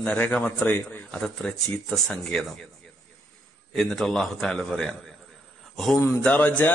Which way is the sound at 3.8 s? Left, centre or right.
Centre.